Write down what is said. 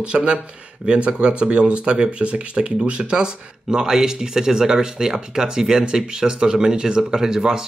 Potrzebne, więc akurat sobie ją zostawię przez jakiś taki dłuższy czas. No a jeśli chcecie zarabiać na tej aplikacji więcej przez to, że będziecie zapraszać Was.